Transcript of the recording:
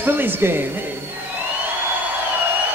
Phillies game. Hey.